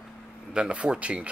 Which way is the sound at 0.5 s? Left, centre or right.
Centre.